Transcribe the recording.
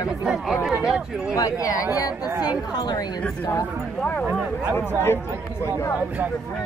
I'll get back to you later. But yeah, he had the same coloring and stuff.